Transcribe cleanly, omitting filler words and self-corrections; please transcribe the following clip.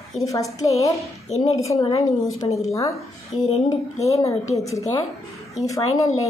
இது first layer, என்ன design வேணாலும் நீங்கள் யூஸ் பண்ணிக்கலாம். இது ரெண்டு லேயர் நான் வெட்டி வச்சுருக்கேன். இது ஃபைனல் லேயர்.